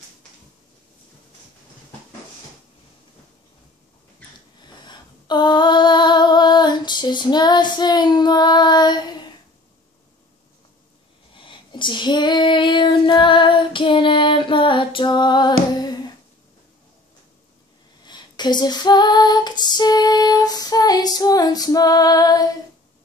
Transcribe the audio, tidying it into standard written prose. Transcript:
All I want is nothing more than to hear you knocking at my door. 'Cause if I could see your face once more.